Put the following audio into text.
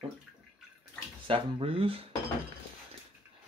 7 brews.